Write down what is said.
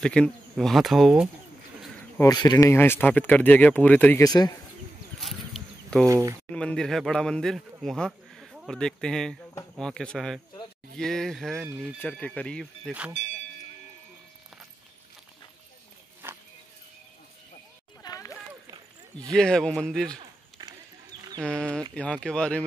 लेकिन वहाँ था वो, और फिर इन्हें यहाँ स्थापित कर दिया गया पूरे तरीके से। तो मंदिर है, बड़ा मंदिर वहाँ, और देखते हैं वहाँ कैसा है। ये है नीचर के करीब, देखो। ये है वो मंदिर। यहाँ के बारे में।